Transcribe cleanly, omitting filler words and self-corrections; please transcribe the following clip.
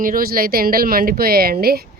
ఇన్ని రోజులు అయితే ఎండలు మండిపోయాయండి.